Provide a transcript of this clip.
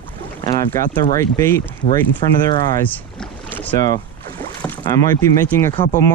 And I've got the right bait right in front of their eyes. So I might be making a couple more.